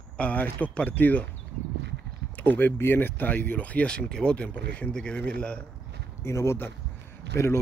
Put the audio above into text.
A estos partidos o ven bien esta ideología sin que voten, porque hay gente que ve bien y no votan, pero lo